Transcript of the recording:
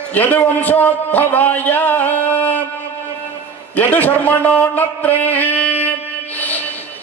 யதுவம்சோத்பவாய யது சர்மணோ நத்ரே.